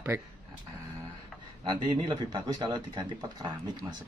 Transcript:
Baik. Nah, nanti ini lebih bagus kalau diganti pot keramik, Mas.